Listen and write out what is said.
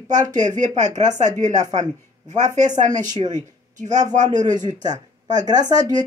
Parles, tu es vieux, par grâce à Dieu, la famille. Va faire ça, mes chéris. Tu vas voir le résultat. Par grâce à Dieu.